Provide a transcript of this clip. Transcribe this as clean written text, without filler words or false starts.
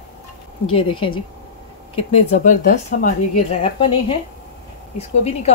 ये देखें जी कितने ज़बरदस्त हमारे ये रैप बने हैं। इसको भी निकाल।